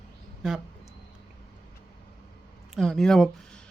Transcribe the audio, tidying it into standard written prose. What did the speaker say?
นะครับ นี่นะผม